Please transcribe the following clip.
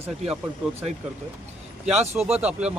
साठी आपण प्रोत्साहित करतोय. त्यासोबत आपल्या.